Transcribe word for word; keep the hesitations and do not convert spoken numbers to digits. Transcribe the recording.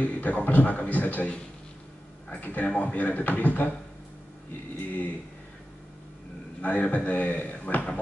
Y te compras una camisa hecha allí. Aquí tenemos millones de turistas y, y nadie le vende nuestra.